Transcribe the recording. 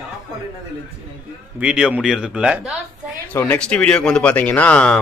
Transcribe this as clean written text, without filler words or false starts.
Video முடியறதுக்குள்ள. So next வீடியோக்கு வந்து பார்த்தீங்கன்னா.